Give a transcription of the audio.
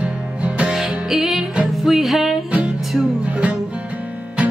If we had to go.